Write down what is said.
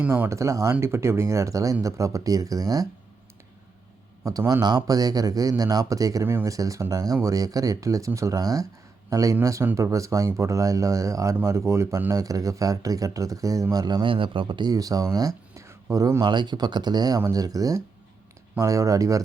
மாவட்டத்தில் ஆண்டிப்பட்டி அப்படிங்கிற இடத்துல இந்த ப்ராப்பர்ட்டி இருக்குதுங்க. மொத்தமாக 40 ஏக்கர் இருக்குது. இந்த 40 ஏக்கருமே இவங்க சேல்ஸ் பண்ணுறாங்க. ஒரு ஏக்கர் 8 லட்சம் சொல்கிறாங்க. நல்ல இன்வெஸ்ட்மெண்ட் பர்பஸ்க்கு வாங்கி போடலாம். இல்லை ஆடு மாடு கோழி பண்ணை வைக்கிறதுக்கு, ஃபேக்ட்ரி கட்டுறதுக்கு, இது மாதிரி எல்லாமே இந்த ப்ராப்பர்ட்டி யூஸ் ஆகுங்க. ஒரு மலைக்கு பக்கத்துலேயே அமைஞ்சிருக்குது. மலையோட அடிவாரத்தில்.